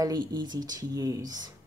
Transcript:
Easy to use.